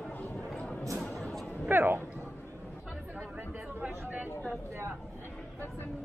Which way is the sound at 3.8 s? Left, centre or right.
Right.